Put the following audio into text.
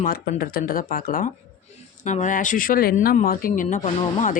Mark பண்ணுறதுன்றதை பார்க்கலாம். நம்ம as usual என்ன மார்க்கிங் என்ன பண்ணுவோமோ அதே.